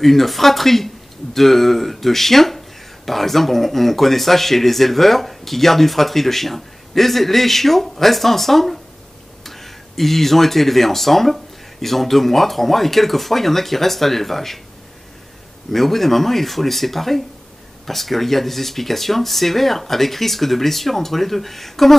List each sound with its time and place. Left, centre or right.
0.0 s speech: centre
15.7 s speech: centre